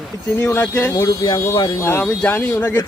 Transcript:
চিনি ওনাকে, আমি জানি ওনাকে।